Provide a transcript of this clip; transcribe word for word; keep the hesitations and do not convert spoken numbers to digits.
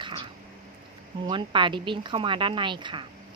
ค่ะ ม้วนปลายริบบิ้นเข้ามาด้านในค่ะ